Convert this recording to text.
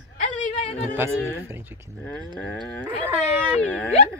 É Luiz, vai agora. Não passa na frente aqui, não.